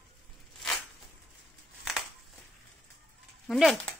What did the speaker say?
Mundur.